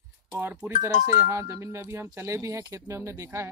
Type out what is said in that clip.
और पूरी तरह से यहाँ जमीन में अभी हम चले भी हैं, खेत में हमने देखा है।